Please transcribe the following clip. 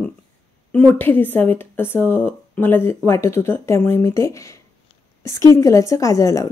मोठे दिसावेत असं मला वाटत होतं, त्यामुळे मी ते स्किन कलरचं काजळ लावलं.